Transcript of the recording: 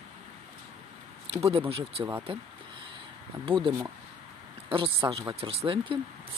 Будемо живцювати, будемо розсаджувати рослинки.